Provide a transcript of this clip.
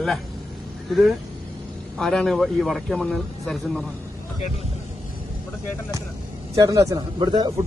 അല്ലേ? ഇത് ആരാണ് ഈ വടക്കേ മണ്ണിൽ സരസൻ എന്ന് പറഞ്ഞത്? ചേട്ടന്റെ അച്ഛനാ. ഇവിടുത്തെ.